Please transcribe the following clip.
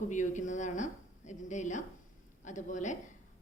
ഉപയോഗിക്കുന്നതാണ് ഇതിന്റെ ഇല. അതുപോലെ.